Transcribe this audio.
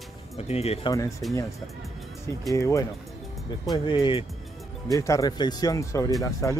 Nos tiene que dejar una enseñanza. Así que bueno, después de esta reflexión sobre la salud,